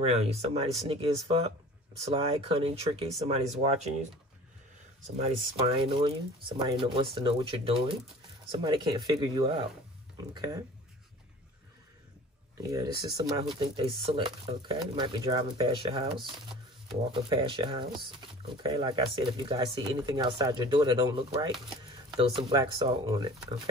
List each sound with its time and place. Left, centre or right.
0.0 s speech: right
5.1 s speech: right
12.6 s speech: centre
17.1 s speech: centre